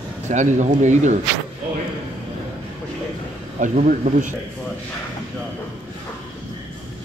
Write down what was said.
Sandy's not home yet either. I remember.